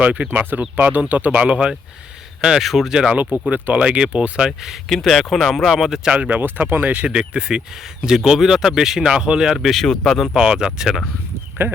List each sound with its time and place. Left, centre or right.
0.0 s speech: right
2.4 s speech: centre
3.5 s speech: right
4.4 s speech: centre
6.0 s speech: centre
6.4 s speech: right; by 9.6 s centre
9.6 s speech: centre
10.2 s speech: centre
11.6 s speech: right